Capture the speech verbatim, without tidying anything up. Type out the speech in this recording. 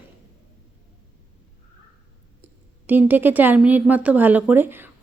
তিন থেকে চার মিনিট মতো ভালো করে।